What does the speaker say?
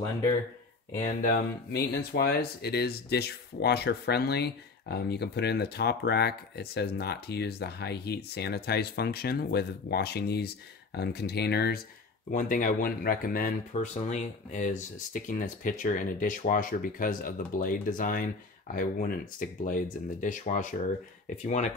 Blender. And maintenance-wise, it is dishwasher friendly. You can put it in the top rack. It says not to use the high heat sanitize function with washing these containers. One thing I wouldn't recommend personally is sticking this pitcher in a dishwasher because of the blade design. I wouldn't stick blades in the dishwasher. If you want to